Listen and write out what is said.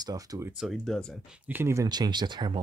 Stuff to it, so it doesn't. You can even change the thermal.